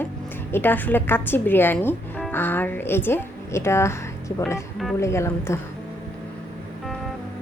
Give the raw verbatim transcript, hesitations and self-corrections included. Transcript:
এটা আসলে কাচ্চি বিরিয়ানি। আর এই যে এটা কি বলে ভুলে গেলাম তো।